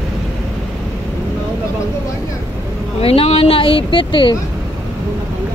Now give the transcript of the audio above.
May na nga naipit eh.